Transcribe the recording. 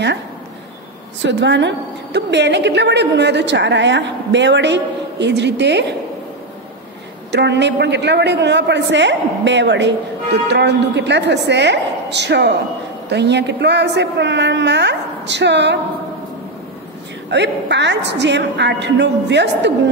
શોધવાનું. તો 2ને કેટલા વડે ગુણ્યા તો 4 આયા, 2 વડે. એ જ રીતે 3ને પણ કેટલા વડે ગુણવા પડશે? 2 વડે. તો 3 દુ કેટલા થશે? 6. તો અહીંયા કેટલો આવશે પ્રમાણમાં? 6. હવે 5 જેમ 8નો વ્યસ્ત ગુણ.